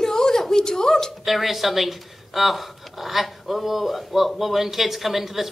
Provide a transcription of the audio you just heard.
No, that we don't. There is something. Well, when kids come into this